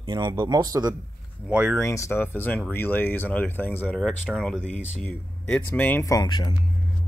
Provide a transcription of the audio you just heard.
But most of the wiring stuff is in relays and other things that are external to the ECU. Its main function